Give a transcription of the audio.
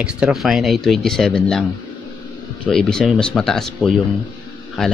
Extra fine ay 27 lang. So, ibig sabihin mas mataas po yung